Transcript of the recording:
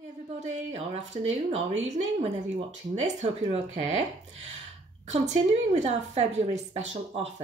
Everybody, or afternoon or evening, whenever you're watching this, hope you're okay. Continuing with our February special offer.